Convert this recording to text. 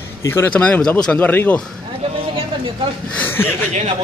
Y con esta manera me está buscando a Rigo. Ah, yo pensé que era para mi.